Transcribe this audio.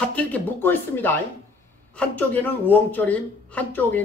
같이 이렇게 묶어 있습니다. 한쪽에는 우엉조림, 한쪽에는